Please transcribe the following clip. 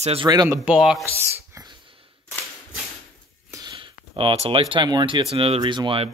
It says right on the box. Oh, it's a lifetime warranty. That's another reason why I